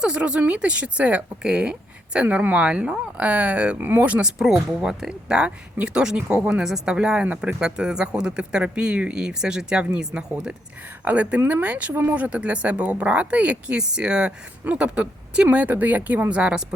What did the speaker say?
Зрозуміти, що це окей, це нормально, можна спробувати. Да? Ніхто ж нікого не заставляє, наприклад, заходити в терапію і все життя в ній знаходитись. Але тим не менш, ви можете для себе обрати якісь, ну, тобто ті методи, які вам зараз